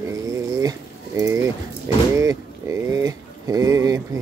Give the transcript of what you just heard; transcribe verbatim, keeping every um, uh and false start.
Eh, eh, eh, eh, eh.